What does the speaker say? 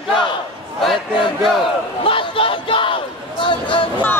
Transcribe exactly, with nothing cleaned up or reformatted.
Let them go. Let them go!